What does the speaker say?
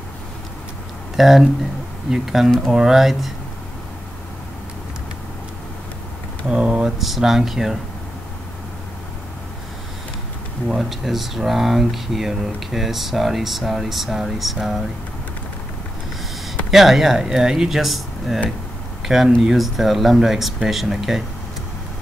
Then you can overwrite. Oh, what's wrong here? What is wrong here? Okay, sorry. Yeah, you just can use the lambda expression, okay.